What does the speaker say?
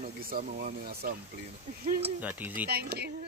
No give some want me a sample, you know. That is it. Thank you.